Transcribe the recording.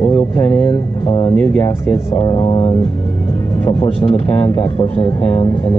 Oil pan in, new gaskets are on front portion of the pan, back portion of the pan, and